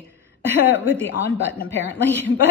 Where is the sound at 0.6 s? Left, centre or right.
Centre.